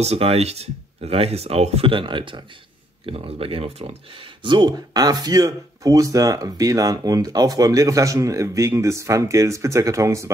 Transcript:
Ausreicht, reicht es auch für deinen Alltag. Genau, also bei Game of Thrones. So, A4, Poster, WLAN und Aufräumen. Leere Flaschen wegen des Pfandgeldes, Pizzakartons.